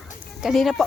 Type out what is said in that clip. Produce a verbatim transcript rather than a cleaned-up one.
Kanina pa.